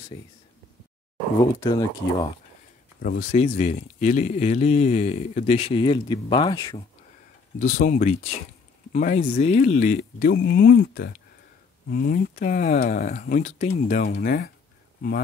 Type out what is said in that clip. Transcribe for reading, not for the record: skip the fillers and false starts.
Vocês. Voltando aqui, ó, para vocês verem. Eu deixei ele debaixo do sombrite, mas ele deu muito tendão, né?